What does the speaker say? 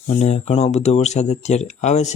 અને ઘણો બધો વરસાદ અત્યારે આવે છે.